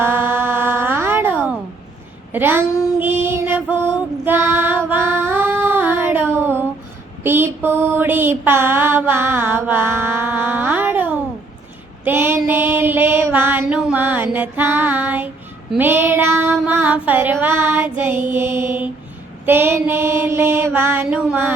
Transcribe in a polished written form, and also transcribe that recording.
વાળો, રંગીન ફુગ્ગા વાળો, પીપુડી પાવા વાળો, તેને લેવાનું મન થાય, મેળામાં ફરવા જઈએ, તેને લેવાનું.